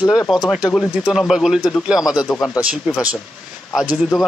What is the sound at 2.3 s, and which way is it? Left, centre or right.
Speech, centre.